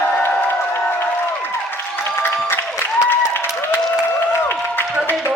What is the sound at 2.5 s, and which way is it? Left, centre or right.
Applause, left.